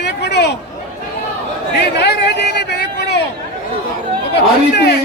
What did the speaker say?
ಬೆಲೆ ಕೊಡು, ಈ ನಾಗರಾಜನೇ ಬೆಲೆ ಕೊಡು. ಆ ರೀತಿ.